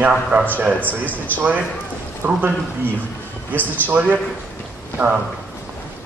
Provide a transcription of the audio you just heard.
Мягко общается, если человек трудолюбив, если человек